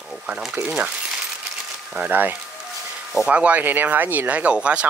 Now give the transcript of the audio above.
Ổ khóa đóng kỹ nhỉ. Ở đây. Ổ khóa quay thì anh em thấy nhìn thấy cái ổ khóa sau.